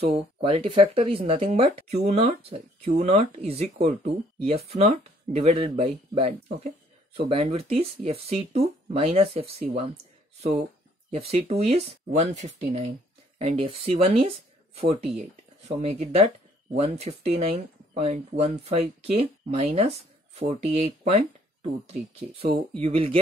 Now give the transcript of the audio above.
So quality factor is nothing but Q naught is equal to F naught divided by band. Okay, so bandwidth is FC2 minus FC1. So FC2 is 159 and FC1 is 48. So make it that 159.15K minus 48.23K. So you will get